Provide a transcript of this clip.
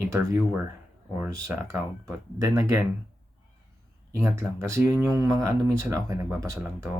Interviewer or sa account. But then again, ingat lang. Kasi yun yung mga ano minsan, okay, nagbabasa lang to.